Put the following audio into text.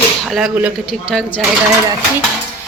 থালাগুলোকে ঠিকঠাক জায়গায় রাখি।